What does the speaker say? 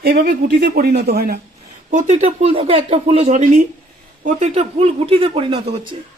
এইভাবে গুটিতে পরিণত হয় না। প্রত্যেকটা ফুল দেখো, একটা ফুলও ঝরেনি, প্রত্যেকটা ফুল গুটিতে পরিণত হচ্ছে।